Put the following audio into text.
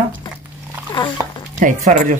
هاي تفرجوا.